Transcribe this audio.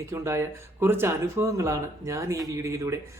എനിക്കുണ്ടായ കുറച്ച് അനുഭവങ്ങളാണ് ഞാൻ ഈ വീഡിയോയിലൂടെ.